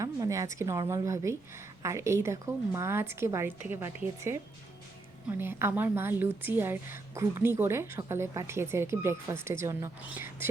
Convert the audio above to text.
মানে আজকে নর্মালভাবেই। আর এই দেখো মা আজকে বাড়ির থেকে পাঠিয়েছে, মানে আমার মা লুচি আর ঘুগনি করে সকালে পাঠিয়েছে আর কি ব্রেকফাস্টের জন্য।